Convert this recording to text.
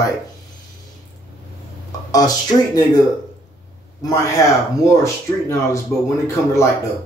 Like, a street nigga might have more street knowledge, but when it comes to like the